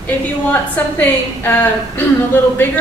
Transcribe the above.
If you want something a little bigger,